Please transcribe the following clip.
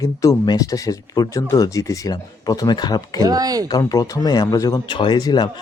কিন্তু ম্যাচটা শেষ পর্যন্ত জিতেছিলাম। প্রথমে খারাপ খেলো, কারণ প্রথমে আমরা যখন 6-এ ছিলাম।